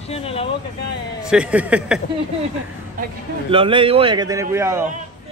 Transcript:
Llena la boca acá. Sí. Los Lady Boy hay que tener cuidado.